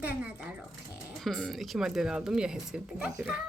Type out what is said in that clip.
Dənə də roket. İki model aldım Yahya sevdiyinə görə.